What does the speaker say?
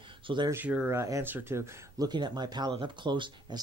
So there's your answer to looking at my palette up close as